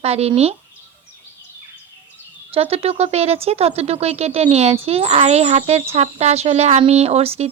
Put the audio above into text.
পারিনি। যতটুকু পেরেছি ততটুকুই কেটে নিয়েছি। আর এই হাতের ছাপটা আসলে আমি ওর স্মৃতি।